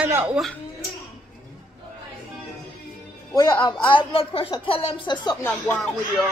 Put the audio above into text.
Where you have high blood pressure, tell them say something not going on with you.